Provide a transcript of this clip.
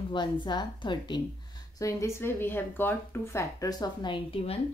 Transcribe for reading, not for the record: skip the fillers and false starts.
1s are 13. So in this way we have got two factors of 91.